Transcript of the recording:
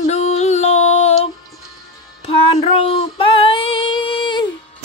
ดูโลก ผ่านเราไป